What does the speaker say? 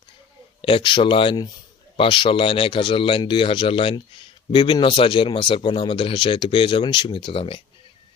100 line, 500 line, 1000 line, 2000 line, বিভিন্ন সাইজের মাছের পোনা আমাদের হ্যাচারিতে পেয়ে যাবেন সীমিত দামে।